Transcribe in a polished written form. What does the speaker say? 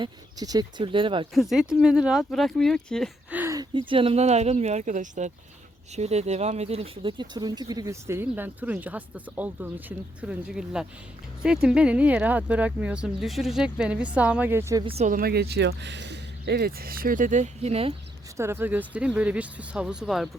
Çiçek türleri var. Zeytin beni rahat bırakmıyor ki. Hiç yanımdan ayrılmıyor arkadaşlar. Şöyle devam edelim. Şuradaki turuncu gülü göstereyim. Ben turuncu hastası olduğum için turuncu güller. Zeytin beni niye rahat bırakmıyorsun? Düşürecek beni. Bir sağıma geçiyor, bir soluma geçiyor. Evet, şöyle de yine şu tarafı göstereyim. Böyle bir süs havuzu var burada.